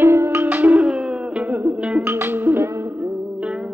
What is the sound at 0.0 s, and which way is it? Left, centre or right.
Music, right.